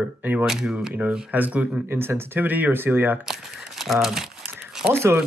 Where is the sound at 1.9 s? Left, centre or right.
Right.